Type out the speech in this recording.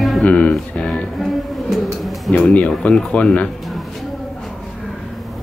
ใช่ เหนียวเหนียวข้นๆนะ